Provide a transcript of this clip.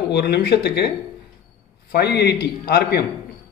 ஒரு நிமிஷத்துக்கு 580 RPM.